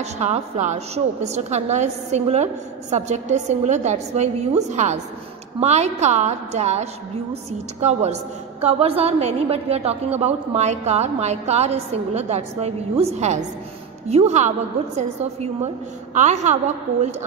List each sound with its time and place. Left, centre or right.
0.0 s a woman's voice: right
15.6 s a woman's voice: right